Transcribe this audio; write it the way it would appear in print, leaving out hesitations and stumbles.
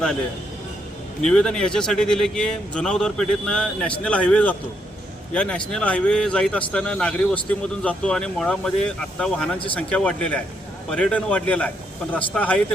आले. निवेदन याच्यासाठी दिले की जुनावदार पेठेतनं नॅशनल हायवे जातो. या नॅशनल हायवे जाईत असताना नागरी वस्तीमधून जातो आणि मुळामध्ये आत्ता वाहनांची संख्या वाढलेली आहे, पर्यटन वाढलेलं आहे, पण रस्ता आहे ते.